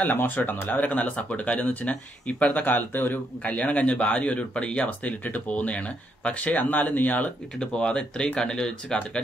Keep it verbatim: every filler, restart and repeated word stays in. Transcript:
അല്ല, മോശമായിട്ടൊന്നുമല്ല, അവരൊക്കെ നല്ല സപ്പോർട്ട്. കാര്യം എന്ന് വെച്ച് കഴിഞ്ഞാൽ ഇപ്പോഴത്തെ കാലത്ത് ഒരു കല്യാണം കഴിഞ്ഞ ഭാര്യ ഒരു ഉൾപ്പെടെ ഈ അവസ്ഥയിൽ ഇട്ടിട്ട് പോകുന്നതാണ്. പക്ഷേ എന്നാലും ഇയാൾ ഇട്ടിട്ട് പോവാതെ ഇത്രയും കണ്ണിൽ വെച്ച് കാത്തിരിക്കുക.